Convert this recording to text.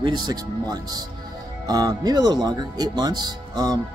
3 to 6 months. Maybe a little longer, 8 months.